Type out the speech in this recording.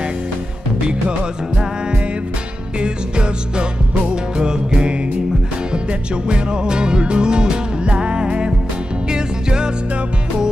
Because life is just a poker game that you win or lose. Life is just a